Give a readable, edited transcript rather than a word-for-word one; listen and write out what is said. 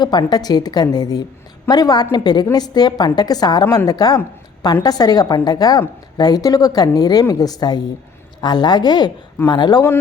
పంట చేతికందేది. మరి వాటిని పెరగనిస్తే పంటకి సారం అందక, పంట సరిగా పండక రైతులకు కన్నీరే మిగులుస్తాయి. అలాగే మనలో ఉన్న.